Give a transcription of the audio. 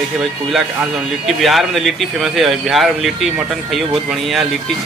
देखिए भाई कोयला के आंच लिट्टी, बिहार में तो लिट्टी फेमस है भाई। बिहार में लिट्टी मटन खाइयो बहुत बढ़िया लिट्टी।